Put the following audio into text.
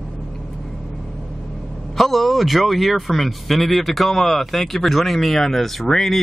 Hello, Joe here from Infiniti of Tacoma. Thank you for joining me on this rainy